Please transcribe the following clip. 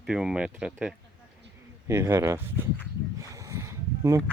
Пів метра, те і гаразд. Ну.